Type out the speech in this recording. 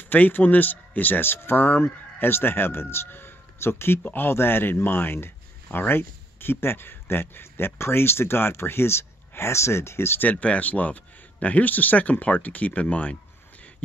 Faithfulness is as firm as the heavens. So keep all that in mind, all right? Keep that praise to God for his hesed, his steadfast love. Now here's the second part to keep in mind.